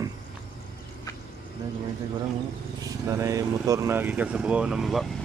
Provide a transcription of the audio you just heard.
Dahil gamay sa kurang oh. Nanay motor na gikan sa babaw na maba.